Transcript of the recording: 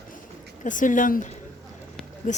Kaso lang,